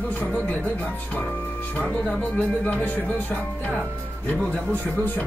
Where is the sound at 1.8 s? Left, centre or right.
Centre.